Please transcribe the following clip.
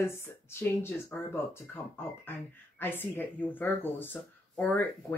Changes are about to come up, and I see that you Virgos are going